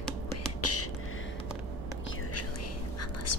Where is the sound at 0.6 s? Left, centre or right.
Left.